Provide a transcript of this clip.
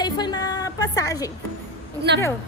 Aí foi na passagem, entendeu?